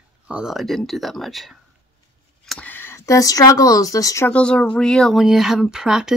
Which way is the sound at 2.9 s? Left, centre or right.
Left.